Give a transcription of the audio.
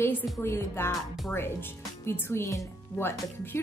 Basically that bridge between what the computer